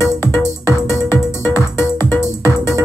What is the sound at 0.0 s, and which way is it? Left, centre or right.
Music, left.